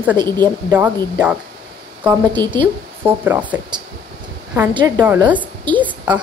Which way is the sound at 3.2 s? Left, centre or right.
Centre.